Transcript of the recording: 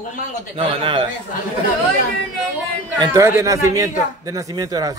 No, nada. Entonces de nacimiento era así.